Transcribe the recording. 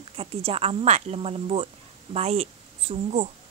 Khatijah amat lemah lembut, baik, sungguh.